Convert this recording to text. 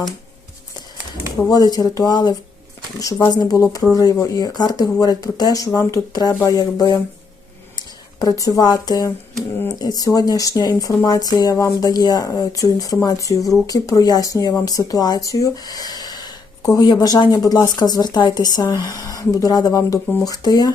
Проводить ритуали, щоб у вас не було прориву. І карти говорять про те, що вам тут треба якби працювати. Сьогоднішня інформація вам дає цю інформацію в руки, прояснює вам ситуацію. У кого є бажання, будь ласка, звертайтеся, буду рада вам допомогти.